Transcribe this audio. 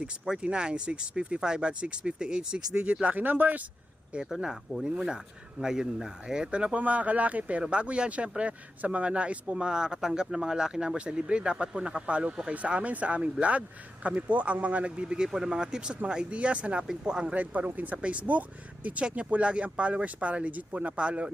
649, 655 at 658, 6-digit lucky numbers. Eto na, kunin mo na. Ngayon na. Eto na po mga kalaki. Pero bago yan, syempre, sa mga nais po makakatanggap ng mga lucky numbers na libre, dapat po nakapollow po kayo sa amin, sa aming vlog. Kami po ang mga nagbibigay po ng mga tips at mga ideas. Hanapin po ang Red Parunquin sa Facebook. I-check nyo po lagi ang followers para legit po na follow.